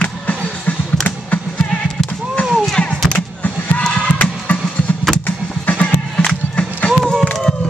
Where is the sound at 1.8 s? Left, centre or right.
Left.